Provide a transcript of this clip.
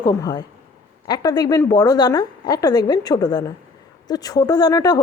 এরকম হয়, একটা দেখবেন বড় দানা, একটা দেখবেন ছোটো দানা। তো ছোটো দানাটা।